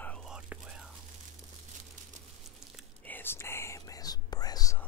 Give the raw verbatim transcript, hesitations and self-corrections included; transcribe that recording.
What will. His name is Bristle.